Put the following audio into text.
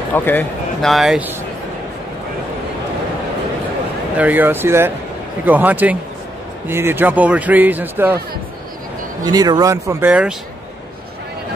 Okay, nice. There you go. See that? You go hunting. You need to jump over trees and stuff. You need to run from bears.